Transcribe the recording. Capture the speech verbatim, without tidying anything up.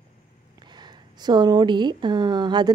So ನೋಡಿ, ಅದನ್ನು.